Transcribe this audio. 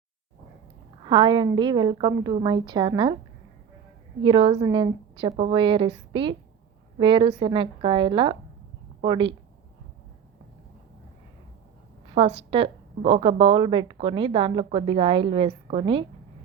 Hi అండి, welcome to my channel. ఈరోజు నేను చెప్పబోయే రెసిపీ వేరుశెనగకాయల పొడి. ఫస్ట్ ఒక బౌల్ పెట్టుకొని దాంట్లో కొద్దిగా ఆయిల్ వేసుకొని.